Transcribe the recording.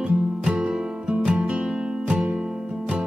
(no speech)